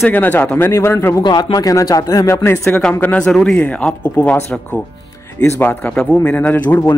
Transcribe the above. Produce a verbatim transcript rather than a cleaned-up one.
कहना चाहता हूं, मैं नहीं वरन प्रभु का आत्मा कहना चाहता है, हमें अपने हिस्से का काम करना जरूरी है। आप उपवास रखो इस बात का, प्रभु मेरे अंदर जो झूठ बोलने।